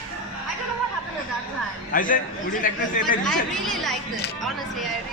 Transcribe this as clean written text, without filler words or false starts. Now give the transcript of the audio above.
I don't know what happened at that time. I said, would you like to say that? I really liked it. Honestly, I really.